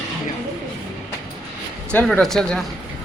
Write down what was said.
चल बेटा, चल जा।